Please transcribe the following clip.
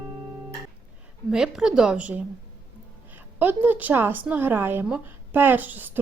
Ми продовжуємо. Одночасно граємо першу струну.